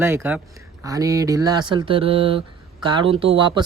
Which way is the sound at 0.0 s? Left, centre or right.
Centre.